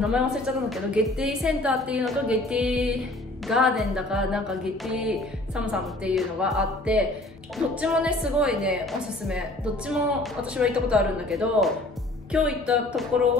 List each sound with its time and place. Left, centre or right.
0.0 s a woman's voice: centre